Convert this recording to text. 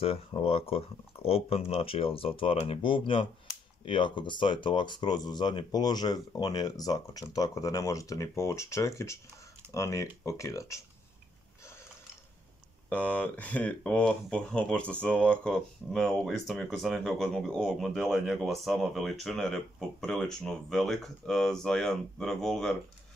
Ovako open, znači jel, za otvaranje bubnja, i ako ga stavite ovako skroz u zadnji položaj, on je zakočen, tako da ne možete ni povući čekić, a ni okidač. I ovo, pošto se ovako, isto mi je zanimljivo kod ovog modela je njegova sama veličina, jer je poprilično velik za jedan revolver.